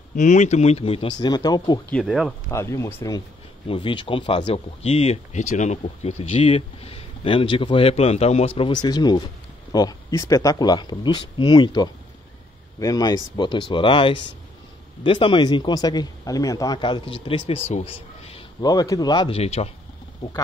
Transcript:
Muito, muito, muito. Nós fizemos até uma porquia dela. Tá ali, eu mostrei um vídeo como fazer a porquia, retirando a porquia outro dia, né? No dia que eu for replantar, eu mostro pra vocês de novo. Ó, espetacular. Produz muito, ó. Vendo mais botões florais. Desse tamanhozinho consegue alimentar uma casa aqui de 3 pessoas. Logo aqui do lado, gente, ó, o